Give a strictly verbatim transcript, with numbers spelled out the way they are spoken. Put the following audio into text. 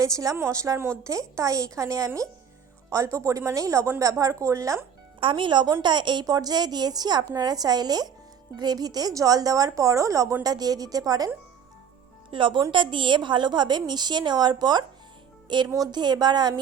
করেছিলাম মশলার মধ্যে, তাই এখানে আমি অল্প পরিমাণেই লবণ ব্যবহার করলাম। আমি লবণটা এই পর্যায়ে দিয়েছি, আপনারা চাইলে গ্রেভিতে জল দেওয়ার পরও লবণটা দিয়ে দিতে পারেন। লবণটা দিয়ে ভালোভাবে মিশিয়ে নেওয়ার পর এর মধ্যে এবার আমি।